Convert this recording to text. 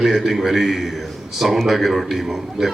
I think very sound ಆಗಿರೋ team.